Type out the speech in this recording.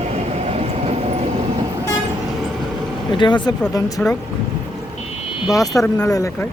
এটি হচ্ছে প্রধান সড়ক বাস টার্মিনাল এলাকায়।